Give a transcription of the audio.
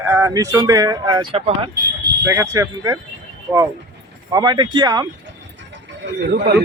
নিঃসন্দেহে সাপাহার। দেখাচ্ছি আপনাদের। ওয়াও মামা, এটা কি আম?